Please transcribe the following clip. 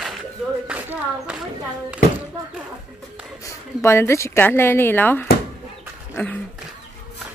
Bọn nó chỉ cả lên đi lắm.